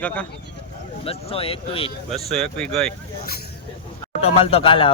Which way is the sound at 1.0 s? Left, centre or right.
Left.